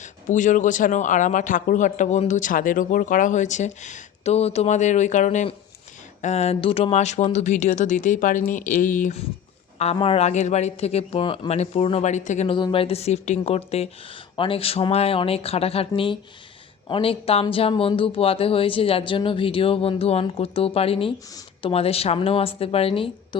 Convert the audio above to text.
পুজোর গোছানো। আর আমার ঠাকুর ঘরটা বন্ধু ছাদের ওপর করা হয়েছে। তো তোমাদের ওই কারণে দুটো মাস বন্ধু ভিডিও তো দিতেই পারিনি। এই আমার আগের বাড়ির থেকে মানে পুরনো বাড়ির থেকে নতুন বাড়িতে শিফটিং করতে অনেক সময়, অনেক খাটাখাটনি, অনেক তামঝাম বন্ধু পোয়াতে হয়েছে, যার জন্য ভিডিও বন্ধু অন করতেও পারিনি, তোমাদের সামনেও আসতে পারিনি। তো।